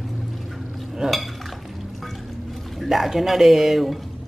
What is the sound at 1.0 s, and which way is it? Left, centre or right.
Speech, centre.